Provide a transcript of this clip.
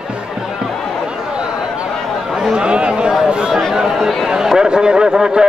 کرسیاں دے سموچا۔